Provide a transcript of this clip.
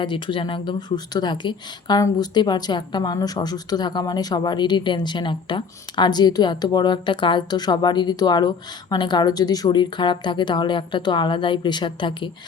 জেঠু যেন একদম সুস্থ থাকে, কারণ বুঝতেই পারছো একটা মানুষ অসুস্থ থাকা মানে সবারই টেনশন একটা। আর যেহেতু এত বড় একটা কাজ, তো সবারই তো আরও মানে কারোর যদি শরীর খারাপ থাকে তাহলে একটা তো আলাদাই প্রেশার থাকে।